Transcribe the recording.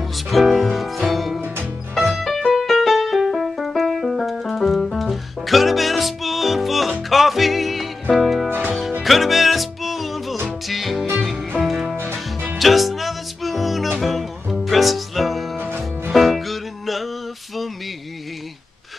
Spoonful. Could have been a spoonful of coffee. Could have been a spoonful of tea. Just another spoon of your precious love. Good enough for me.